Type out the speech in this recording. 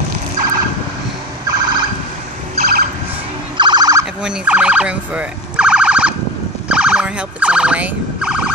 Everyone needs to make room for more help that's on the way.